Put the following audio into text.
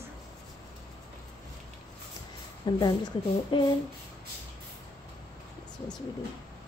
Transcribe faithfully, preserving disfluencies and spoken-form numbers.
And then I'm just gonna go in. This was really.